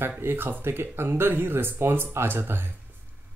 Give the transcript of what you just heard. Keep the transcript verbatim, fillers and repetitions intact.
एक हफ्ते के अंदर ही रिस्पॉन्स आ जाता है।